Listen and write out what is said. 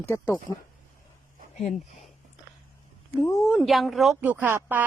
จะตก เห็น นู่นยังรกอยู่ค่ะปลา